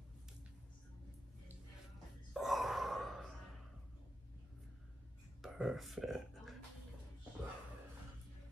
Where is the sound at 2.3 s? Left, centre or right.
Centre.